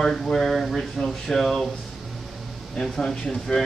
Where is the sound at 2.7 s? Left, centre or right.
Centre.